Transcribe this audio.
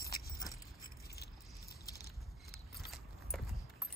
(no speech)